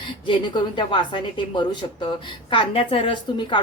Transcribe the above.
जेणेकरून त्या वासाने ते मरू शकतं. कांद्याचा रस तुम्ही काढू.